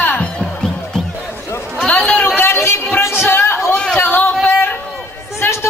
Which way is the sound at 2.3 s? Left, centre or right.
Left.